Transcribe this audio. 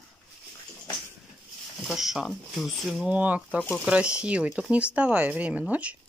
Гашан. Ты, сынок, такой красивый. Только не вставай, время ночь.